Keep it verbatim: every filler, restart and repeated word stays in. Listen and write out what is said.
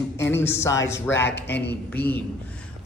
Any size rack, any beam.